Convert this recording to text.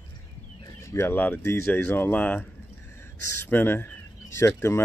You got a lot of DJs online spinning. Check them